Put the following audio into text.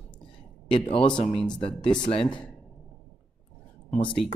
It also means that this length must equal